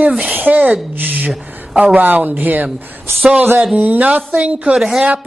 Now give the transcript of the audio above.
Hedge around him so that nothing could happen.